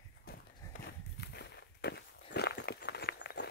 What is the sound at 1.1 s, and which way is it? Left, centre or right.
Walk, left.